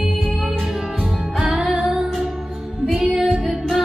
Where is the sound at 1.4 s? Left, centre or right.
Centre.